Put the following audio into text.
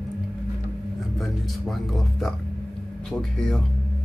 And then you just wangle off that plug here.